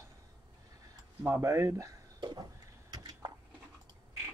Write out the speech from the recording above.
My bad.